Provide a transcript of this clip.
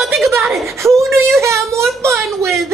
Think about it. Who do you have more fun with?